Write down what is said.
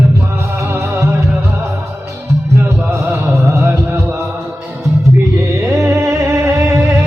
पाडवा नवा नवा प्रिये.